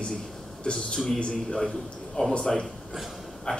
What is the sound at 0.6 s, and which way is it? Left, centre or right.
A man's voice, centre.